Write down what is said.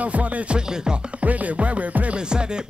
Funny trick because rhythm where we play, we said it.